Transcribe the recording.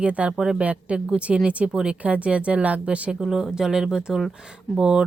তারপরে bag tag গুছিয়ে নিচ্ছি, পরীক্ষা যা যা লাগবে সেগুলো, জলের বোতল, বোর্ড।